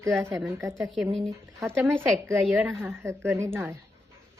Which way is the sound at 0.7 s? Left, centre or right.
Centre.